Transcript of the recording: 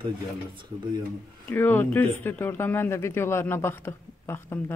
Gəlir, çıxır da, yəni. Yo, düzdür, orada mən də videolarına baxdım da.